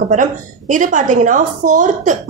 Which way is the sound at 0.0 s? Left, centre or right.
Right.